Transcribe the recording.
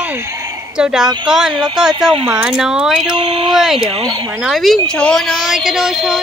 เจ้าดราก้อนแล้วก็เจ้าหมาน้อยด้วย เดี๋ยวหมาน้อยวิ่งโชว์หน่อยกระโดดโชว์